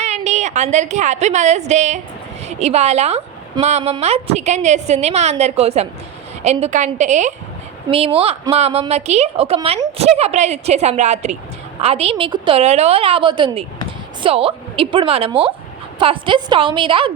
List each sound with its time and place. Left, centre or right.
0.0 s a woman's voice: right